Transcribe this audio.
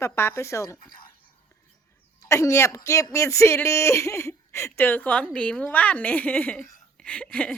ป๊าป๊าไปส่ง เงียบกริบมิดซีรี เจอของดีเมื่อวานนี่